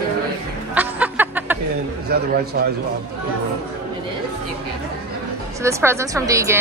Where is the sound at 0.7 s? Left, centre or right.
Centre.